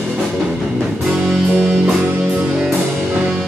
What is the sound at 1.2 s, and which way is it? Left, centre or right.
Music, centre.